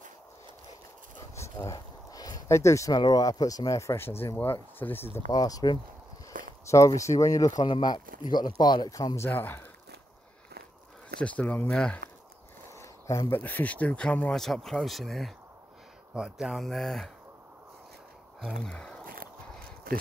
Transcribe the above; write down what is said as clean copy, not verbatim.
So they do smell alright. I put some air fresheners in work. So this is the bar swim. So obviously when you look on the map, you've got the bar that comes out just along there. But the fish do come right up close in here, like down there. This